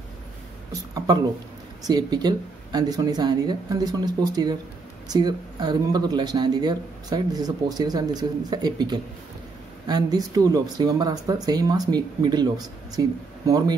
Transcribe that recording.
Upper lobe, see apical, and this one is anterior, and this one is posterior. See, remember the relation, anterior side, this is the posterior side, this is the apical. And these two lobes, remember as the same as middle lobes. See, more